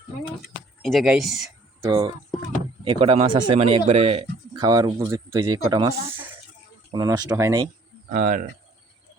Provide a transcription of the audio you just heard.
এই যে গাইস, তো এ কটা মাছ আছে, মানে একবারে খাওয়ার উপযুক্ত। এই যে কটা মাছ কোনো নষ্ট হয় নাই। আর।